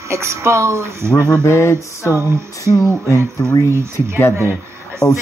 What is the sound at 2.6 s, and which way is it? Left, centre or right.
Speech, left.